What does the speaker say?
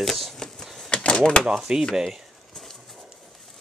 I won it off eBay.